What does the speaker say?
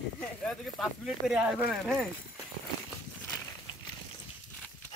5 minute করে আসবে না। হ্যাঁ।